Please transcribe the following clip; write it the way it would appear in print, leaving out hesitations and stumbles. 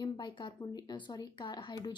Bicarbonate, sorry, hydrogen.